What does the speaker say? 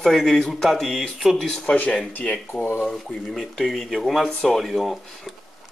Stati dei risultati soddisfacenti. Ecco, qui vi metto i video come al solito.